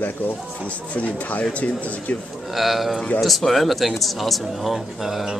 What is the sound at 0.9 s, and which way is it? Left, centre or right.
Speech, left.